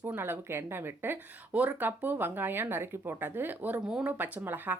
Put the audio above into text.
Spoon அளவுக்கு எண்ணெய் விட்டு ஒரு கப்பு வெங்காயம் நறுக்கி போட்டது, ஒரு 3 பச்சை மிளகா.